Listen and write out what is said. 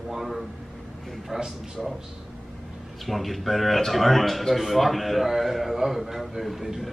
Want to impress themselves. Just want to get better at the art. That's a good point. That's a good way of looking at it. I love it, man. They do.